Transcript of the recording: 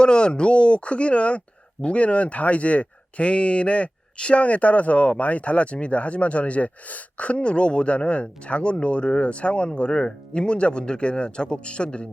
이거는 루어 크기는 무게는 다 이제 개인의 취향에 따라서 많이 달라집니다. 하지만 저는 이제 큰 루어보다는 작은 루어를 사용하는 거를 입문자 분들께는 적극 추천드립니다.